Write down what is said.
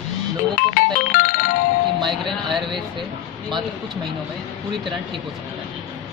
लोगों को पता ही नहीं होता कि माइग्रेन आयुर्वेद से मात्र कुछ महीनों में पूरी तरह ठीक हो सकता है।